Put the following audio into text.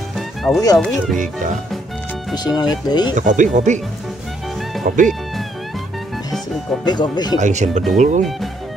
Awi awi. Curiga. Bisi ngait deui. Ya, kopi, kopi. Kopi. Asli kopi kopi. Aing sieun bedul euy.